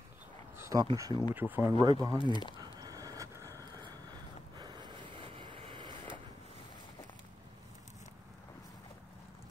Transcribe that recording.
Astonishing what you'll find right behind you.